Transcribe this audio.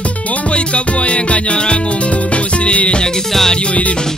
Mongoika bwoye nkanyora ng'a omuru osireire nyagitari oirirwe.